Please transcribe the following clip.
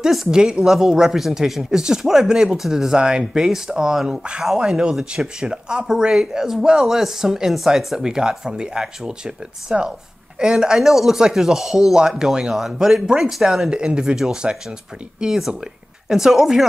This gate level representation is just what I've been able to design based on how I know the chip should operate, as well as some insights that we got from the actual chip itself. And I know it looks like there's a whole lot going on, but it breaks down into individual sections pretty easily. And so over here